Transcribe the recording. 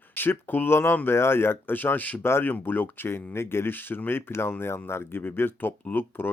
SHIB kullanan veya yaklaşan Shibarium blockchain'ini geliştirmeyi planlayanlar gibi bir topluluk.